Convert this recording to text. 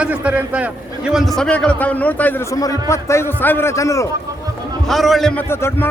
ಸಾಧಿಸ್ತಾರೆ ಅಂತ ಈ ಒಂದು ಸಭೆಗಳು ತಾವು ನೋಡ್ತಾ ಇದ್ದಾರೆ. ಸುಮಾರು 25,000 ಜನರು ಹಾರೋಹಳ್ಳಿ ಮತ್ತು ದೊಡ್ಡ.